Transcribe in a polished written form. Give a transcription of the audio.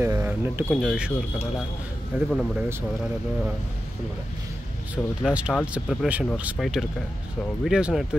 Net கொஞ்சம் issue இருக்கிறதால இது பண்ண முடியாது. ஸோ அதனால் எதுவும் பண்ண முடியாது. ஸோ இதில் stalls preparation works போயிட்டு இருக்குது. ஸோ வீடியோஸ் நான் எடுத்து.